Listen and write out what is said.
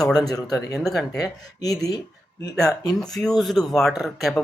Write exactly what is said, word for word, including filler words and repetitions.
అవ్వడం జరుగుతుంది. ఎందుకంటే ఇది infused water capable.